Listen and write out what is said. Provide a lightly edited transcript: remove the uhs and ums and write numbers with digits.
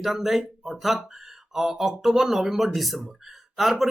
Return দেয়, অর্থাৎ October, November, December. তারপরে।